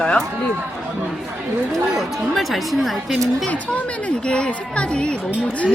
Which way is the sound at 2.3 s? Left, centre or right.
Centre.